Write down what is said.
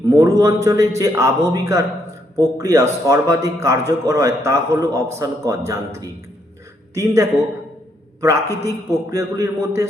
মরু অঞ্চলে যে আবহবিকার প্রক্রিয়া সর্বাধিক কার্যকর হয় তা হলো অপশান ক, যান্ত্রিক। 3 দেখো, প্রাকৃতিক প্রক্রিয়াগুলির মধ্যে